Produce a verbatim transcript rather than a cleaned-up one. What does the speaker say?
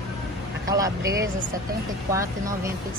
A calabresa, setenta e quatro reais e noventa.